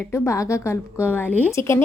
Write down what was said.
బాగా కలుపుకోవాలి. చికెన్ని.